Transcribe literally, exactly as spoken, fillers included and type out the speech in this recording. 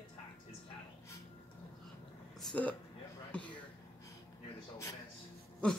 Attacked his cattle. So, Yep, right here, near this old fence.